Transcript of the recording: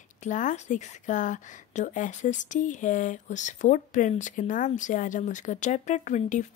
Class 6 का जो SST है उस फुटप्रिंट्स के नाम से आज हम उसका चैप्टर 25।